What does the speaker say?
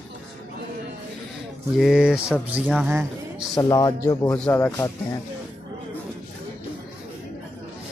ये सब्जियां हैं, सलाद जो बहुत ज़्यादा खाते हैं।